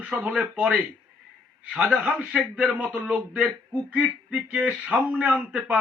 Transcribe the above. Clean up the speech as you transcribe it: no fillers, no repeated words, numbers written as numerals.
হলে পরে শাহজাহান শেখদের মতো লোকদের কুকীর্তিকে সামনে আনতে।